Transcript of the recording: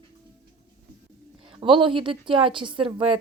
Вологі дитячі серветки.